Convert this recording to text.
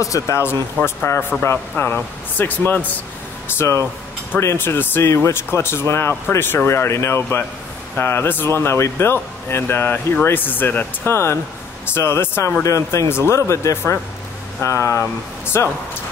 To 1,000 horsepower for about, I don't know, 6 months. So pretty interested to see which clutches went out. Pretty sure we already know, but this is one that we built, and he races it a ton. So this time we're doing things a little bit different. So